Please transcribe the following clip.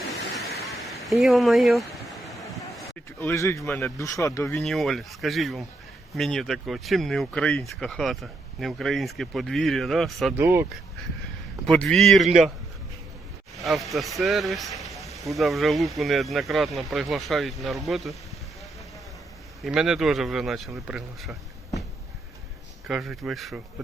Ё-моё. Лежить в мене душа до Вініолі. Скажіть вам мені тако, чим не українська хата, не українське подвір'я, да? Садок, подвір'я, автосервіс, куди вже Луку неоднократно приглашають на роботу. І мене теж вже почали приглашати. Кажуть, ви що?